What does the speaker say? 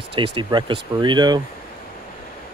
Tasty breakfast burrito.